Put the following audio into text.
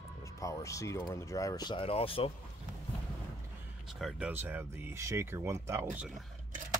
There's power seat over on the driver's side also. This car does have the Shaker 1000.